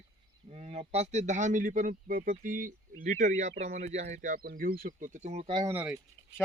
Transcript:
5 ते 10 मिली पण प्रति लिटर याप्रमाणे जे आहे ते आपण घेऊ शकतो. त्याच्यामुळे काय होणार आहे?